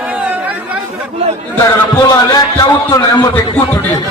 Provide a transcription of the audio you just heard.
চিন্তা করো, পোলা একটা উত্তর নেই, এর মধ্যে কুতুড়ি।